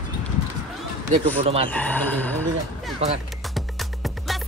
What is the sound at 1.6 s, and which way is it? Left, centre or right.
Speech, centre.